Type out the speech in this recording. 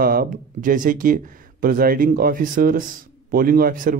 जैसे कि presiding officers, polling officer.